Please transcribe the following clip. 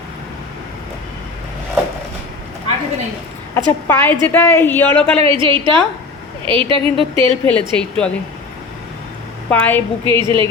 আর খেতে নেই। আচ্ছা, পায়ে যেটা ইয়েলো কালার, এই যে এইটা, এইটা কিন্তু তেল ফেলেছে একটু আগে, পায়ে বুকে এই যে লেগে।